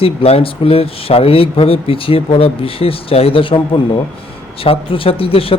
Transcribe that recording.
Blind স্কুলের শারীরিকভাবে পিছিয়ে পড়া বিশেষ চাহিদা সম্পন্ন ছাত্রছাত্রীদের সাথে।